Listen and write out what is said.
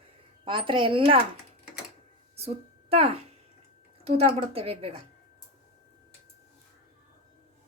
ಪಾತ್ರೆ ಎಲ್ಲ ಸುತ್ತ ತೂತಾಗ್ಬಿಡುತ್ತೆ ಬೇಗ ಬೇಗ.